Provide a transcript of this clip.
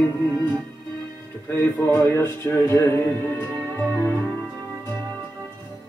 To pay for yesterday.